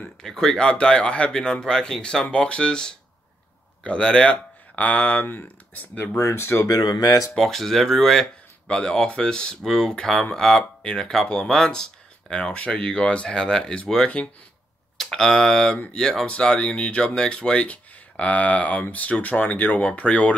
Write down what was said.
A quick update, I have been unpacking some boxes. Got that out. The room's still a bit of a mess, boxes everywhere, but the office will come up in a couple of months, and I'll show you guys how that is working. Yeah, I'm starting a new job next week. I'm still trying to get all my pre-orders.